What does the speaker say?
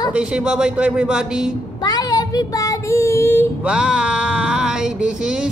Okay, say bye-bye to everybody. Bye, everybody. Bye! This is